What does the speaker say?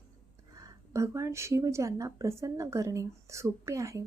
भगवान शिव ज्यांना प्रसन्न करणे सोपे आहे.